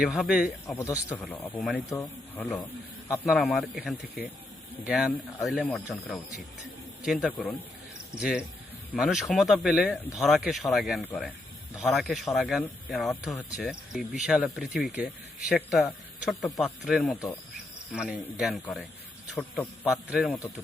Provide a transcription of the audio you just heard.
যেভাবে অপদস্থ হলো, অপমানিত হলো, আপনার আমার এখান থেকে জ্ঞান ইলম অর্জন করা উচিত। চিন্তা করুন যে মানুষ ক্ষমতা পেলে ধরাকে সরা জ্ঞান করে। ধরাকে সরা জ্ঞান এর অর্থ হচ্ছে এই বিশাল পৃথিবীকে সে একটা ছোট্ট পাত্রের মতো মানে জ্ঞান করে, ছোট্ট পাত্রের মতো।